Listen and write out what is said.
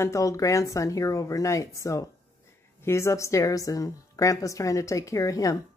Old grandson here overnight, so he's upstairs and Grandpa's trying to take care of him.